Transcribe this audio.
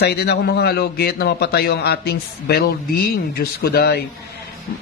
Excited na ako mga kalugit na mapatayo ang ating building. Diyos ko day.